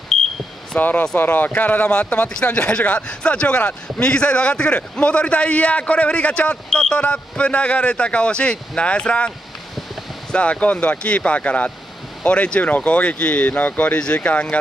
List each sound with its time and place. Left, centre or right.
0.1 s smoke detector: centre
0.7 s speech: left
10.3 s speech: centre